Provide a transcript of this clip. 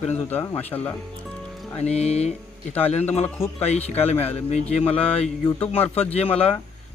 Experience होता माशाल्लाह. आणि इथं आल्यानंतर मला खूप काही शिकायला मिळालं. मी जे मला यूट्यूबमार्फत जे मला.